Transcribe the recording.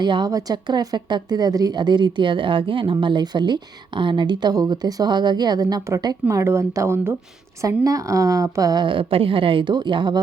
ಯಾವ ಚಕ್ರ ಎಫೆಕ್ಟ್ ಆಗ್ತಿದೆ ಅದೇ ರೀತಿಯಾದ ಹಾಗೆ ನಮ್ಮ ಲೈಫಲ್ಲಿ ನಡೀತಾ ಹೋಗುತ್ತೆ. ಸೊ ಹಾಗಾಗಿ ಅದನ್ನು ಪ್ರೊಟೆಕ್ಟ್ ಮಾಡುವಂಥ ಒಂದು ಸಣ್ಣ ಪರಿಹಾರ ಇದು. ಯಾವ.